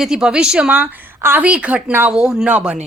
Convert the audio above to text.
જેથી ભવિષ્યમાં આવી ઘટનાઓ ન બને.